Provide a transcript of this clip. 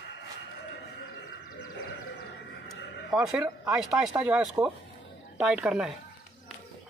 और फिर आहिस्ता आहिस्ता जो है इसको टाइट करना है।